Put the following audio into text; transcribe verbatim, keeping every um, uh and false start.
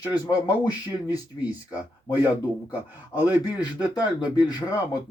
Через малу щільність війська, моя думка. Але більш детально, більш грамотно.